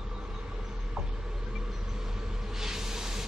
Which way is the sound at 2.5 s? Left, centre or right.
Centre.